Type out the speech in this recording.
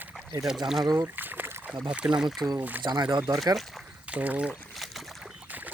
এটা জানারও ভাবছিলাম একটু জানাই দেওয়ার দরকার। তো।